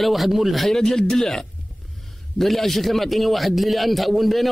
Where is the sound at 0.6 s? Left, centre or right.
Centre.